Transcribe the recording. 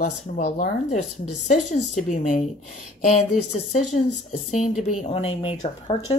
Lesson well learned. There's some decisions to be made, and these decisions seem to be on a major purchase.